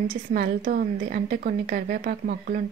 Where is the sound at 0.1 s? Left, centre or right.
Right.